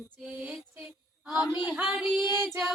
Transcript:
চেয়েছে আমি হারিয়ে যাব।